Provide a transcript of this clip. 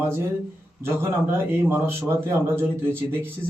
সমাজের যখন আমরা এই মানব সেবাতে আমরা জড়িত হয়েছি, দেখেছি।